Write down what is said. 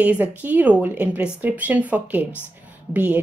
Plays a key role in prescription for kids, be it